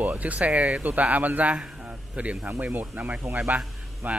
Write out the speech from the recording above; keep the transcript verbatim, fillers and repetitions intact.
Của chiếc xe Toyota Avanza thời điểm tháng mười một năm hai không hai ba. Và